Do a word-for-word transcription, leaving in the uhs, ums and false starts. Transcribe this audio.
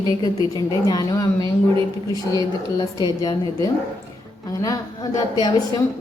ലേക്ക് എത്തിയിട്ടുണ്ട്. ഞാനും അമ്മയും കൂടിയിട്ട് കൃഷി ചെയ്തിട്ടുള്ള സ്റ്റേജാണിത്. അങ്ങനെ അത് അത്യാവശ്യം.